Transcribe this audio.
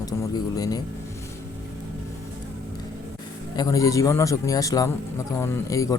নতুন মুরগিগুলো এনে। এখন এই যে জীবাণুনাশক নিয়ে আসলাম, এখন এই।